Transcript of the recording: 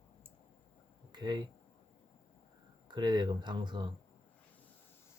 오케이. 거래대금 상승.